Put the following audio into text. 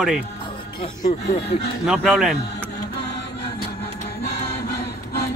Worry. No problem.